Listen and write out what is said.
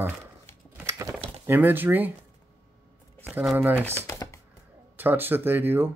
Imagery. It's kind of a nice touch that they do.